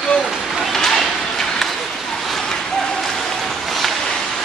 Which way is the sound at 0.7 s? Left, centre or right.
Centre.